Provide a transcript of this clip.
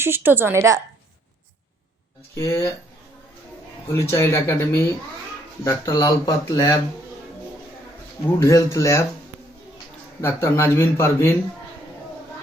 বিশিষ্টজনেরা। আজকে Holy Child Academy, doctor Lal Path Lab, Good Health Lab, doctor Nazmin Parvin.